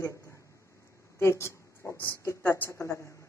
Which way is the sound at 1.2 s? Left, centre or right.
Left.